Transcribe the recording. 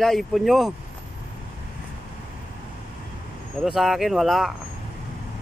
Ipon nyo. Pero sa akin wala.